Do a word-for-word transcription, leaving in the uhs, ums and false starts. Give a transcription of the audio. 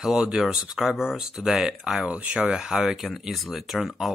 Hello dear subscribers, today I will show you how you can easily turn off.